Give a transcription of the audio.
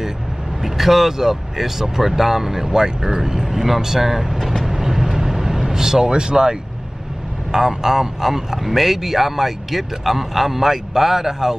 Because of it's a predominant white area. You know what I'm saying? So it's like maybe I might buy the house.